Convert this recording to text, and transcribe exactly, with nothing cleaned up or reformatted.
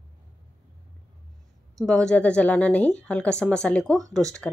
बहुत ज़्यादा जलाना नहीं, हल्का सा मसाले को रोस्ट करना।